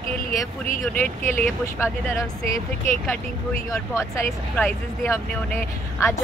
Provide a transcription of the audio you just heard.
के लिए, पूरी यूनिट के लिए पुष्पा की तरफ से। फिर केक कटिंग हुई और बहुत सारे सरप्राइजेस दिए हमने उन्हें। आज।